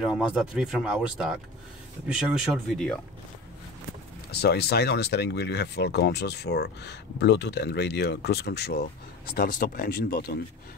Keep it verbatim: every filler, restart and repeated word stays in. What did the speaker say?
Mazda three from our stock. Let me show you a short video. So inside on the steering wheel you have four controls for Bluetooth and radio, cruise control, start stop engine button.